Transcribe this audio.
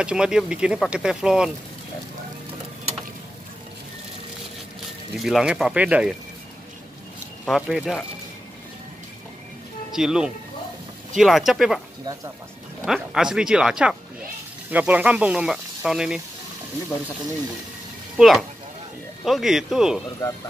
Cuma dia bikinnya pakai teflon. Dibilangnya papeda ya. Papeda. Cilung. Cilacap ya, Pak? Cilacap asli. Hah? Asli Cilacap? Iya. Nggak pulang kampung dong, Pak, tahun ini? Ini baru 1 minggu. Pulang? Iya. Oh gitu. Baru datang.